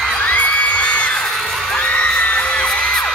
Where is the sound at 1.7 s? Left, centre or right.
Left.